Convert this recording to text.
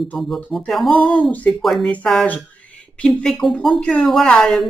Content de votre enterrement ou c'est quoi le message? Puis il me fait comprendre que voilà,